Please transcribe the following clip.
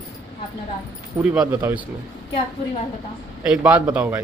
आपने बात। पूरी बात बताओ इसमें। क्या पूरी बात बताओ? एक बात बताओ गाइस।